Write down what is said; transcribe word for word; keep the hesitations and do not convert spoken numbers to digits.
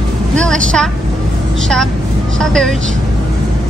Não, é chá. Chá. Chá verde.